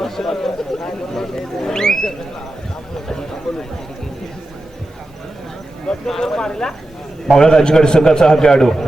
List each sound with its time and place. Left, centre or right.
0.0 s speech: centre
3.1 s a sound: centre
5.9 s a man's voice: centre